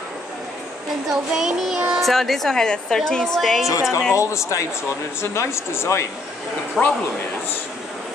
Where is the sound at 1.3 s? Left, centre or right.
Centre.